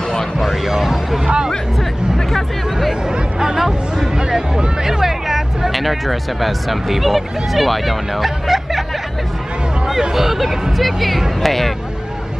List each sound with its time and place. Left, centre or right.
0.4 s a sound: centre
1.2 s music: right
3.1 s music: centre
4.8 s speech: centre
10.1 s speech: centre